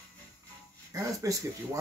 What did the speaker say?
And that's basically it. You want